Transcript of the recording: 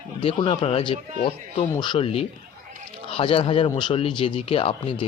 দেখুন আপনারা যে কত মুসল্লি, হাজার হাজার মুসল্লি যেদিকে আপনি।